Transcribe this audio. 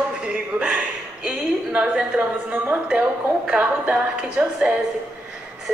Comigo. E nós entramos no motel com o carro da arquidiocese.